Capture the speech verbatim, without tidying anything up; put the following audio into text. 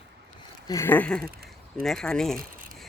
เห็นไหมคะนี่